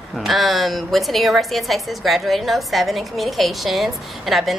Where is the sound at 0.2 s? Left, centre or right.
Centre.